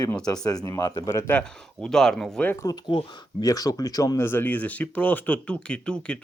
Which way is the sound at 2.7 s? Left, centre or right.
Left.